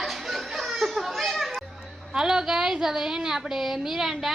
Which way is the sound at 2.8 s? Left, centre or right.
Centre.